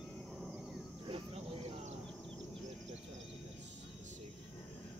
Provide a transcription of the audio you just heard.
Definitely, I don't think that's a safe.